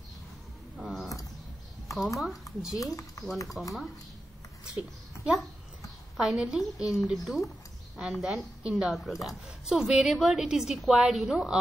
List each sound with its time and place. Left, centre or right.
0.7 s typing: centre
2.1 s speech: centre
2.8 s speech: left
3.6 s a woman's voice: centre